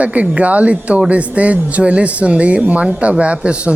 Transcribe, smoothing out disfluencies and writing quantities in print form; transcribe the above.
గాలి తోడిస్తే జ్వలిస్తుంది, మంట వ్యాపిస్తుంది.